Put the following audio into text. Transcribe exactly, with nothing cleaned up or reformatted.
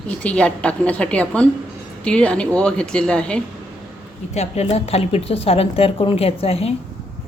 इथे यात टाकण्यासाठी आपण तीळ आणि ओवा घेतलेला आहे. इथे आपल्याला थालीपीठचं सारण तयार करून घ्यायचं आहे.